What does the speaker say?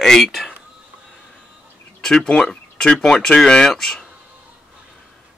8, 2.2 amps.